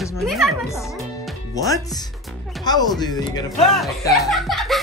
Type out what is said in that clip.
Can you find my phone? What? How old are you that you get a phone like that?